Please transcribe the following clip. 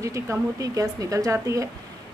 कम होती है, गैस निकल जाती है।